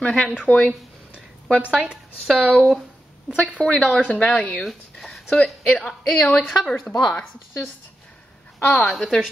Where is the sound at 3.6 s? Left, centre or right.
Centre.